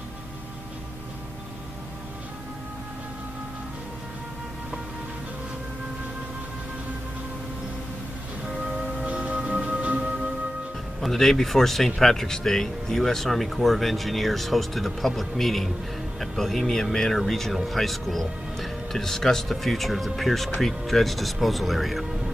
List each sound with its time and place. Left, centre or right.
9.2 s music: right
11.0 s speech: centre